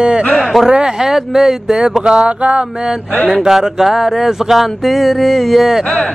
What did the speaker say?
Qoreexeed maydeeb qaaqaameen nin qarqaarees qandiriye.